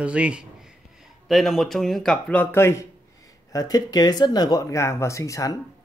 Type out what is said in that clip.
Đây là một trong những cặp loa cây thiết kế rất là gọn gàng và xinh xắn.